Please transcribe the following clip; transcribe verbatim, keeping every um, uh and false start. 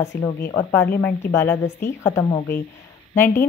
हासिल हो गई और पार्लियामेंट की बालादस्ती ख़त्म हो गई। नाइनटीन।